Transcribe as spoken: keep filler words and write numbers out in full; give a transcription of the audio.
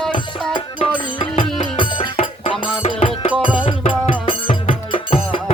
সাত করি আমারে করাইবা।